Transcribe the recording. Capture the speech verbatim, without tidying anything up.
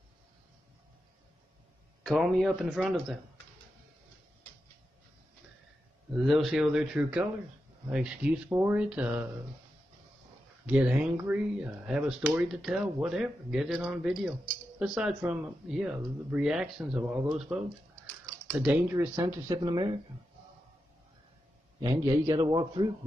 Call me up in front of them. They'll show their true colors. Excuse for it, uh, get angry, uh, have a story to tell, whatever. Get it on video. Aside from, yeah, the reactions of all those folks, the dangerous censorship in America. And, yeah, you gotta walk through.